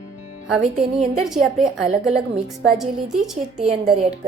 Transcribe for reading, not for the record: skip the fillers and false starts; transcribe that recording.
હવે તેની અંદર જે આપણે અલગ અલગ મિક્સ ભાજી લીધી છે તે અંદર એડ.